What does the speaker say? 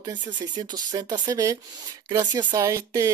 Potencia 660 CV gracias a este